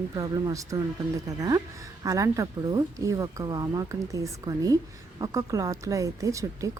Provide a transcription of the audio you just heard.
Problem వస్తూ ఉంటుంది కదా. అలాంటప్పుడు ఈ ఒక్క వామాకుని తీసుకొని ఒక క్లాత్లో అయితే చుట్టి.